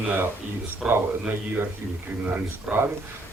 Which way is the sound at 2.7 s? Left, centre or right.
Centre.